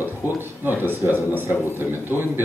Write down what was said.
Подход, но это связано с работами Тойнби.